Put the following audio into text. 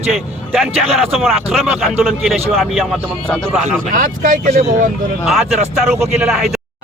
त्यांच्या घरासमोर आक्रमक आंदोलन केल्याशिवाय आम्ही या माध्यमातून सांगतो राहणार नाही. आज काय केले भाऊ आंदोलन? आज रस्ता रोको केलेला आहे.